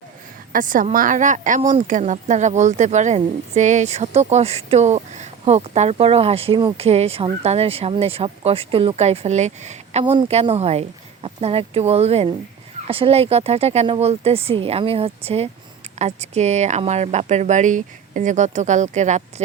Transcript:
আচ্ছা, মারা এমন কেন আপনারা বলতে পারেন যে শত কষ্ট হোক তারপরও হাসি মুখে সন্তানের সামনে সব কষ্ট লুকাই ফেলে, এমন কেন হয় আপনারা একটু বলবেন? আসলে এই কথাটা কেন বলতেছি, আমি হচ্ছে আজকে আমার বাপের বাড়ি যে গতকালকে রাত্রে।